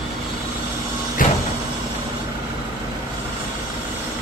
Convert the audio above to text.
(no speech)